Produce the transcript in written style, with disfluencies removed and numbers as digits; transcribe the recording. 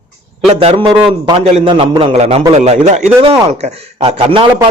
இல்ல தர்மரும் பாஞ்சாலியும் தான் நம்புனாங்களா? நம்பல. இதுதான் வாழ்க்கை. கண்ணால.